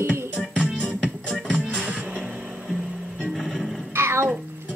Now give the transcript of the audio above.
Ow.